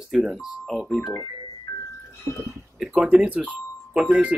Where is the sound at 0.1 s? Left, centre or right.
Centre.